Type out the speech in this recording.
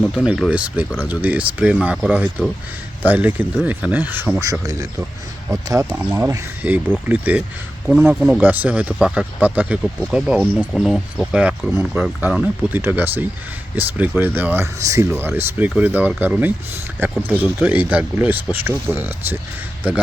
মতন এগুলো স্প্রে করা। যদি স্প্রে না করা হতো তাহলে কিন্তু এখানে সমস্যা হয়ে যেত। অর্থাৎ আমার এই ব্রোকলিতে কোনো না কোনো গাছে হয়তো পাতা খেকো পোকা বা অন্য কোনো পোকায় আক্রমণ করার কারণে প্রতিটা গাছেই স্প্রে করে দেওয়া ছিল। আর স্প্রে করে দেওয়ার কারণেই এখন পর্যন্ত এই দাগগুলো স্পষ্ট বোঝা যাচ্ছে। তা।